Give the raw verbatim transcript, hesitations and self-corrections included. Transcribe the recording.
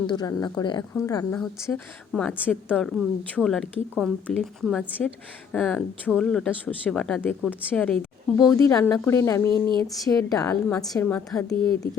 সুন্দর রান্না করে। এখন রান্না হচ্ছে মাছের তর ঝোল আর কি, কমপ্লিট মাছের ঝোল, ওটা সর্ষে বাটা দিয়ে করছে। আর এই বৌদি রান্না করে নামিয়ে নিয়েছে ডাল মাছের মাথা দিয়ে। এদিকে।